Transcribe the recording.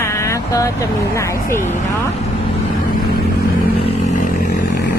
ก็จะมีหลายสีเนาะ